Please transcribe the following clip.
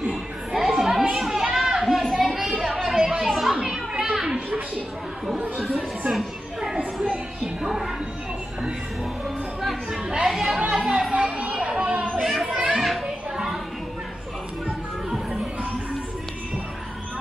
来，3斤100块，可以。活动时间有限，快快今天选购吧！来，电话线3斤100块。